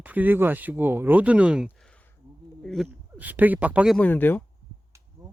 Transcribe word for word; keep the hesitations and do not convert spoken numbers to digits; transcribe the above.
Free rig 하시고, 로드는 이거 스펙이 빡빡해 보이는데요?